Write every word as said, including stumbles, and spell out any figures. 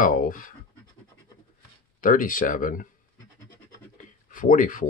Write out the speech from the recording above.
thirty-seven, forty-four.